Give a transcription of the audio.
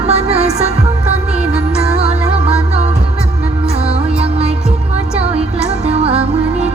บ้านนายสักคนตอนนี้นั้นหนาวแล้วบ้านน้องนั้นนั้นหนาวยังไงคิดว่าเจ้าอีกแล้วแต่ว่ามื้อนี้